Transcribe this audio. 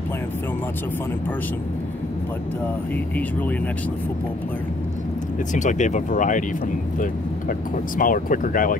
Playing film, not so fun in person, but he's really an excellent football player. It seems like they have a variety from the smaller, quicker guy like